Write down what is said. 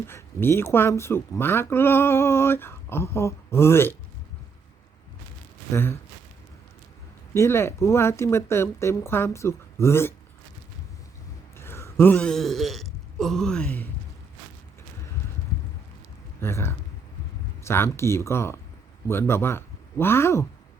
มีความสุขมากเลยอ๋อเฮ้ย นะฮะ นี่แหละผู้ว่าที่มาเติมเต็มความสุขเฮ้ย เฮ้ยโอ้ย นะครับ สามกีบก็เหมือนแบบว่า ว้าว